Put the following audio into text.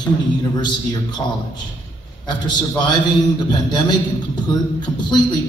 CUNY University or college. After surviving the pandemic and completely